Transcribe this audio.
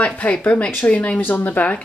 White paper, make sure your name is on the back.